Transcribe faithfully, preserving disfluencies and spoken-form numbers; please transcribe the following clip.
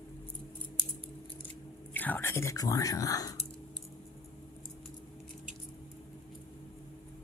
好了，给它装上啊。